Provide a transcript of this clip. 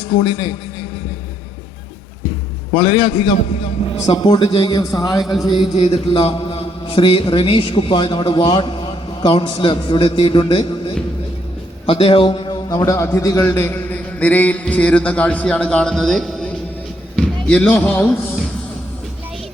സ്കൂളിനെ വളരെയധികം സപ്പോർട്ട് ചെയ്യുകയും സഹായങ്ങൾ ചെയ്യുകയും ചെയ്തിട്ടുള്ള ശ്രീ റനീഷ് കുപ്പായ്, നമ്മുടെ വാർഡ് കൗൺസിലർ, ഇവിടെ എത്തിയിട്ടുണ്ട്. അദ്ദേഹവും നമ്മുടെ അതിഥികളുടെ നിരയിൽ ചേരുന്ന കാഴ്ചയാണ് കാണുന്നത്. Yellow house.